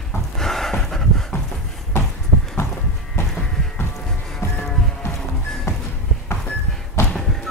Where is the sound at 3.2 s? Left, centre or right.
Left.